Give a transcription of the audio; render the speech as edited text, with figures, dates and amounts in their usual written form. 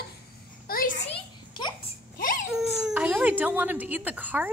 Lacey, get. I really don't want him to eat the card.